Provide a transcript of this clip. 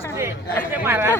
Maharaj.